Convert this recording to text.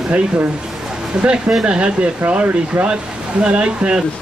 People. And back then they had their priorities right. About 8,000.